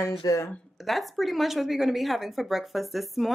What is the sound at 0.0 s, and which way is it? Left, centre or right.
Speech, left.